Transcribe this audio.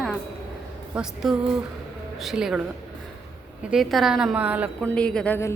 ವಸ್ತು ಶಿಲೆಗಳು. ಇದೇ ಥರ ನಮ್ಮ ಲಕ್ಕುಂಡಿ ಗದಗಲ್ಲಿ.